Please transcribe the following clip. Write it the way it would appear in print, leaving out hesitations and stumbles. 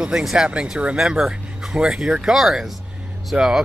Things happening to remember where your car is. So,